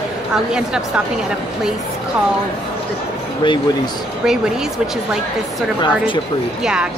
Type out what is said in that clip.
We ended up stopping at a place called the Ray Woody's. Ray Woody's, which is like this sort of craft chippery. Yeah,